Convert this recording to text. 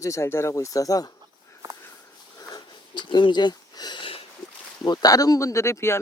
잘 자라고 있어서 지금 이제 뭐 다른 분들에 비하면.